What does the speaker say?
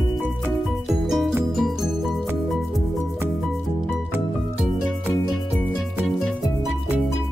(no speech)